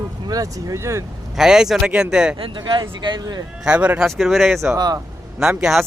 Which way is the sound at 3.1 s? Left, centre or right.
Right.